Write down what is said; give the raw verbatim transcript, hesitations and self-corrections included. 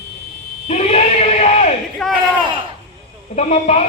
ಕಿಡಿಗೇಡಿಗಳಿಗೆ ನಮ್ಮ.